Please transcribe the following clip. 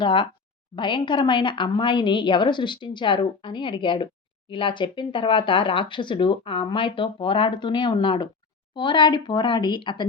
భయంకరమైన అమ్మాయిని ఎవరు సృష్టించారు అని అడిగాడు. ఇలా చెప్పిన తర్వాత రాక్షసుడు ఆ అమ్మాయితో పోరాడుతూనే ఉన్నాడు. పోరాడి పోరాడి అతని.